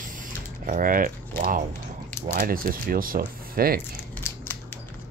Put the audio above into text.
All right. Wow. Why does this feel so thick?